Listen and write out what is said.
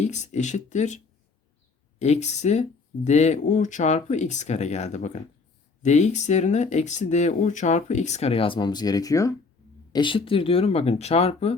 X eşittir eksi du çarpı x kare geldi bakın. Dx yerine eksi du çarpı x kare yazmamız gerekiyor. Eşittir diyorum bakın, çarpı.